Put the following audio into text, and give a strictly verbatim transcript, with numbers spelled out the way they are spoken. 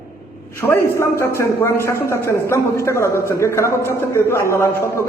সবাই ইসলাম চাচ্ছেন, কোরআন শাসন চাচ্ছেন, ইসলাম প্রতিষ্ঠা করা চাচ্ছেন, কেউ খেলাফত চাচ্ছেন, কেউ কেউ আল্লাহ সৎ লোক।